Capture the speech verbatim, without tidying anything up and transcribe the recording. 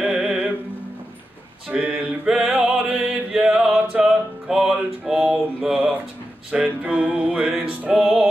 Til hvert et hjerte, koldt og mørkt, send du en stråle.